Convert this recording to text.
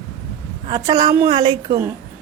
அஸ்ஸலாமு அலைக்கும்.